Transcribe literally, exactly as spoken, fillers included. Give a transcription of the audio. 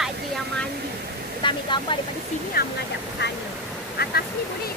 Je yang mandi. Kita ambil gambar daripada sini yang menghadap ke sana. Atas ni boleh.